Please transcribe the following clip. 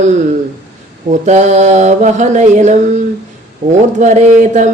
హుతావహనయనం ఊర్ధ్వరేతం.